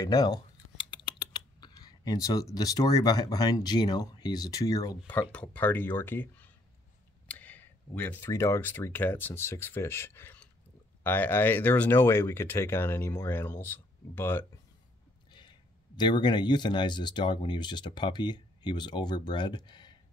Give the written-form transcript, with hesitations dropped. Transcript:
Now. And so the story behind Gino, he's a 2-year-old party Yorkie. We have 3 dogs, 3 cats, and 6 fish. There was no way we could take on any more animals, but they were going to euthanize this dog when he was just a puppy. He was overbred.